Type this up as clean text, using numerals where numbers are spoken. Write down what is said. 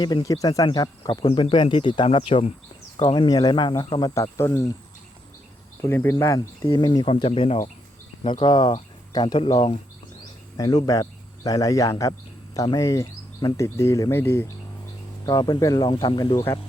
นี่เป็นคลิปสั้นๆครับ ขอบคุณเพื่อนๆที่ติดตามรับชม ก็ไม่มีอะไรมากเนาะก็มาตัดต้น ทุเรียนพื้นบ้านที่ไม่มีความจำเป็นออก แล้วก็การทดลอง ในรูปแบบหลายๆ อย่างครับทำให้มันติดดีหรือไม่ดี ก็เพื่อนๆลองทำกันดูครับ